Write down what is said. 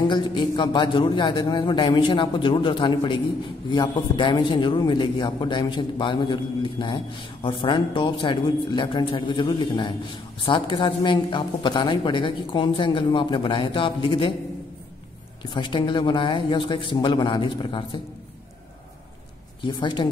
Angle एक का बात जरूर याद रखना, इसमें डायमेंशन आपको जरूर दर्शानी पड़ेगी, क्योंकि आपको डायमेंशन जरूर मिलेगी, आपको डायमेंशन बाद में जरूर लिखना है। और front top side को left hand side को जरूर लिखना है। साथ के साथ में आपको बताना भी पड़ेगा कि कौन से एंगल में आपने बनाया है, तो आप लिख दें कि फर्स्ट एंगल में बनाया है या उसका एक सिंबल बना दें इस प्रकार से कि ये फर्स्ट एंगल।